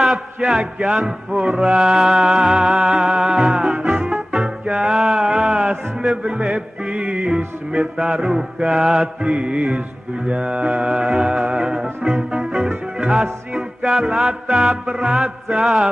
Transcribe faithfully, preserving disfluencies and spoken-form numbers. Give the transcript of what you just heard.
Κι αν φοράς, κι ας με βλέπεις με τα ρούχα της δουλειάς, ας είναι καλά τα μπράτσα.